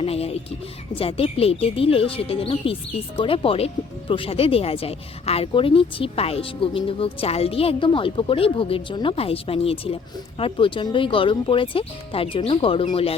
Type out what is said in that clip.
বানাই আর কি, যাতে প্লেটে দিলে সেটা যেন পিস পিস করে পরে প্রসাদে দেওয়া যায়। আর করে নিচ্ছি পায়েস, গোবিন্দভোগ চাল দিয়ে একদম অল্প করেই ভোগের জন্য পায়েস বানিয়েছিলাম। আর প্রচণ্ডই গরম পড়েছে, তার জন্য গরমও লাগে।